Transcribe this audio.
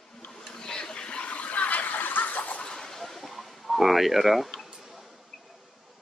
يقرا.